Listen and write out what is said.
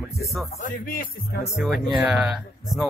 Мультисофт. Мы сегодня снова.